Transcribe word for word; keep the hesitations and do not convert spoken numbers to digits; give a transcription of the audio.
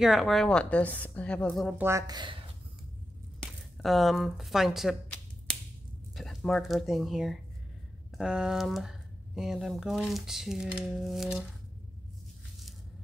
Figure out where I want this. I have a little black um, fine tip marker thing here. Um, and I'm going to